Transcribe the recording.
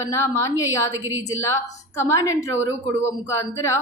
ಮಾನ್ಯ ಯಾದಗಿರಿ ಜಿಲ್ಲಾ ಕಮಾಂಡೆಂಟ್ ರವರು ಕೊಡುವ ಮುಖಾಂತರ.